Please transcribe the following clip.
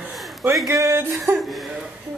We good.